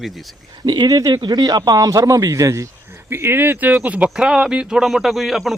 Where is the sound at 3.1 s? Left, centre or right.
Right.